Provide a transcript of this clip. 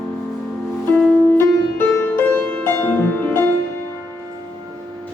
(no speech)